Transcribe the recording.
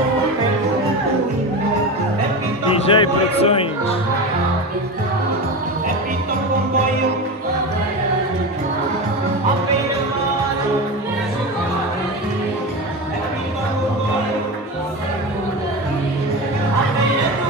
DJ Produções.